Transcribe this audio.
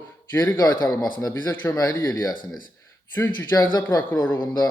Geri qaytarılmasına bizə köməklik eləyəsiniz. Çünki Gəncə prokurorluğunda.